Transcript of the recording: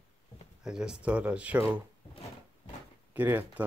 I just thought I'd show Greta.